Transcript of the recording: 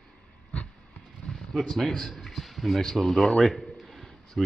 Looks nice. A nice little doorway. So we